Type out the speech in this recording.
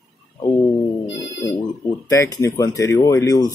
O técnico anterior, ele